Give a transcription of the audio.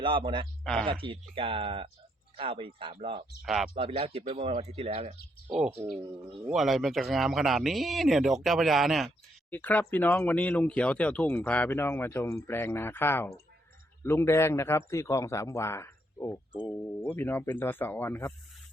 รอบหมดนะแล้วก็ฉีดกาข้าวไปอีก3 รอบ ครับ รอบที่แล้วฉีดไปเมื่อวันอาทิตย์ที่แล้วเนี่ย โอ้โห อะไรมันจะงามขนาดนี้เนี่ยดอกเจ้าพระยาเนี่ยครับพี่น้องวันนี้ลุงเขียวเที่ยวทุ่งพาพี่น้องมาชมแปลงนาข้าว ลุงแดงนะครับ ที่คลองสามวา โอ้โหพี่น้องเป็นตอสะออนครับ